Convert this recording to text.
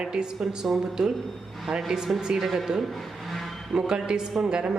அரை டீஸ்பூன் சோம்புத்தூள், அரை டீஸ்பூன் சீரகத்தூள், 3/4 டீஸ்பூன் கரம்.